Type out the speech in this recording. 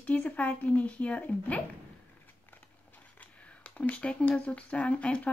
Diese Faltlinie hier im Blick und stecken das sozusagen einfach.